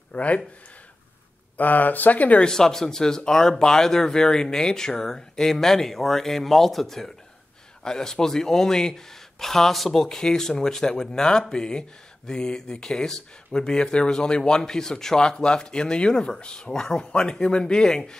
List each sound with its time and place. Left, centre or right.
0.1 s speech: left
1.6 s speech: left
2.4 s speech: centre